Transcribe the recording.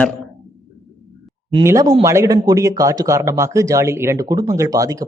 நிலவும் மழையுடன் கூடிய காற்று காரணமாக ஜாலில் 2 குடும்பங்கள் பாதிக்கப்பட்டுள்ளன.